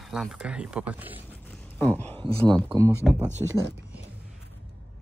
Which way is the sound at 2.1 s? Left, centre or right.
Centre.